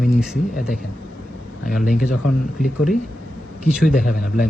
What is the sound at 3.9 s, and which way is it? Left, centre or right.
Speech, left.